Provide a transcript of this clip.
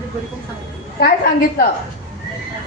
काय सांगितलं?